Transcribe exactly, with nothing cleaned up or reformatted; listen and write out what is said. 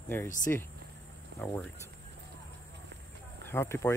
There you see, that worked. How people.